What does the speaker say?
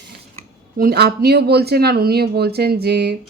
আপনিও বলছেন আর উনিও বলছেন যে।